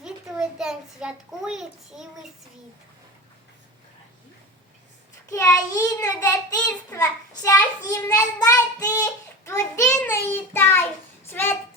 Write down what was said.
Світлий день святкує цілий світ. В країну дитинства шляхів не знайти, туди не літають швидкі.